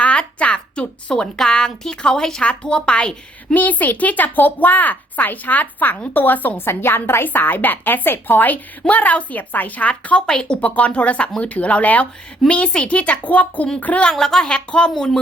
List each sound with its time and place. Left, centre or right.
0.0 s a sound: left
1.4 s a woman's voice: centre
2.4 s speech: left
3.5 s speech: left
6.7 s a woman's voice: left
7.3 s speech: left
8.9 s a woman's voice: left
10.2 s speech: centre
10.6 s a woman's voice: left
12.5 s a woman's voice: left
14.2 s a woman's voice: centre